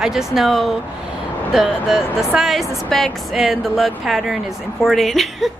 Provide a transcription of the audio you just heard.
I just know the size, the specs, and the lug pattern is important.